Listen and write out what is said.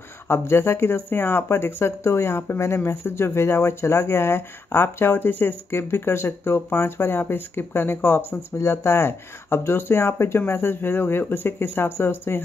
अब जैसा कि दोस्तों यहाँ पर देख सकते हो, यहाँ पे मैंने मैसेज जो भेजा हुआ चला गया है। आप चाहो तो इसे स्किप भी कर सकते हो, 5 बार यहाँ पे स्किप करने का ऑप्शन मिल जाता है। अब दोस्तों यहाँ पे जो मैसेज भेजोगे उसी के हिसाब से दोस्तों।